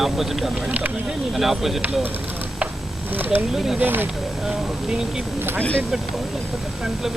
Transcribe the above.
Opposite దాని ఆపోజిట్లో. బెంగళూరు ఇదే మీకు. దీనికి బ్యాక్ సైడ్ పెట్టుకోవాలి లేకపోతే ఫ్రంట్లో.